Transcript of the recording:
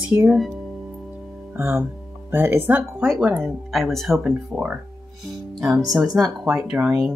Here, but it's not quite what I was hoping for. So it's not quite drying.